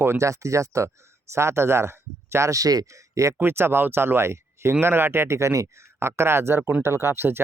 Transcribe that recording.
पाहून जास्तीत जास्त 7421चा भाव चालू आहे. हिंगणघाट या ठिकाणी 11,000 क्विंटल कापसाची.